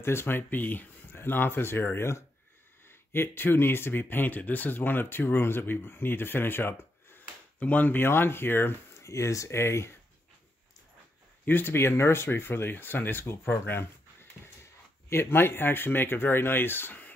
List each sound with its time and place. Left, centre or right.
0.0 s speech: left
11.4 s speech: left